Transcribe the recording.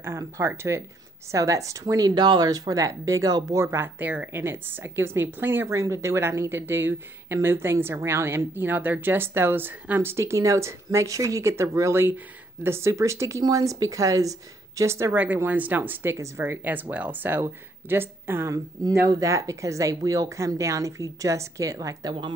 part to it. So that's $20 for that big old board right there. And it gives me plenty of room to do what I need to do and move things around. And, you know, they're just those sticky notes. Make sure you get the super sticky ones, because just the regular ones don't stick as well. So just know that, because they will come down if you just get like the Walmart.